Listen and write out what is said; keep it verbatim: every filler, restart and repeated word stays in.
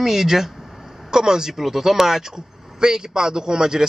Mídia, comandos de piloto automático, vem equipado com uma direção.